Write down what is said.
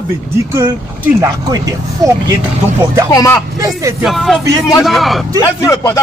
Veut dire que tu n'as que des faux billets dans ton portable. Comment? Mais c'est des faux billets. Moi, est-ce que le portable?